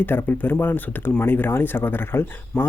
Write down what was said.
தரப்பில் பெரும்பாலான சொத்துக்கள் மனைவி ராணி சகோதரர்கள் மா.